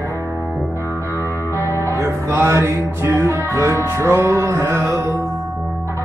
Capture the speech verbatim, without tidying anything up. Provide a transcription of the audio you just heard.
You're fighting to control hell.